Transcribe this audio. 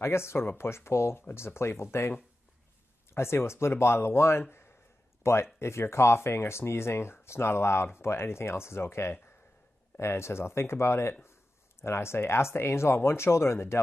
I guess sort of a push-pull, just a playful thing. I say we'll split a bottle of wine, but if you're coughing or sneezing, it's not allowed, but anything else is okay. And she says, I'll think about it. And I say, ask the angel on one shoulder and the devil.